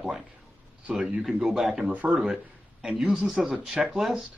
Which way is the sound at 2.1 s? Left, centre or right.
Centre.